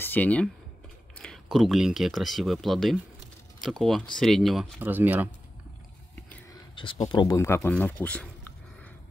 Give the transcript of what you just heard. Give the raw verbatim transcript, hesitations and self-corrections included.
Растение. Кругленькие красивые плоды такого среднего размера. Сейчас попробуем, как он на вкус.